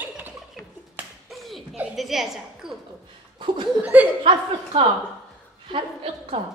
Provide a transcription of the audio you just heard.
يعني دجاجة. كوكو. كوكو. حرف القاف. حرف القاف.